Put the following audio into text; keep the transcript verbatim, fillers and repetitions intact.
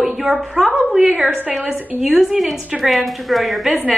You're probably a hairstylist using Instagram to grow your business.